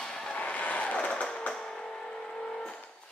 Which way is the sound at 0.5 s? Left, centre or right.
Left.